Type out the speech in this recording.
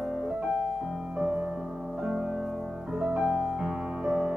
(no speech)